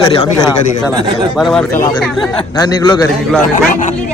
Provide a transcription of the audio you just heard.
घरी, आम्ही घरी घरी घरी. चला, चला. बरोबर, चला. घरी. नाही, निघलो घरी, निघलो आम्ही पण.